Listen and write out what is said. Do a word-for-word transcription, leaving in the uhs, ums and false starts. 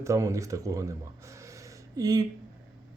Там у них такого нема. І